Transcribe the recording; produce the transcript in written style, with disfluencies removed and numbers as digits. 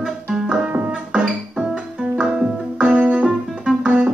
(no speech)